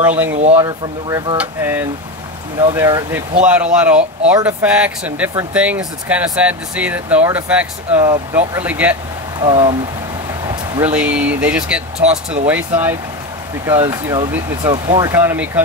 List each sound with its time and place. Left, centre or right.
0.0 s speech: centre
0.4 s speech: right
0.7 s speech: centre
9.4 s speech: centre
10.4 s a sound: centre
10.9 s speech: centre